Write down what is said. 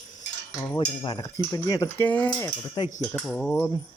โอ้ย ยังหวานนะครับ ที่เป็นแย่ต้องแก้ก็ไปใต้เขียดครับผม